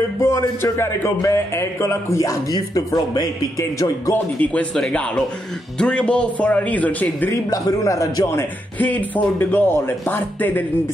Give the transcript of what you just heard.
Vuole giocare con me? Eccola qui, a gift from Epic. Enjoy, goditi questo regalo. Dribble for a reason, cioè dribbla per una ragione. Head for the goal, parte del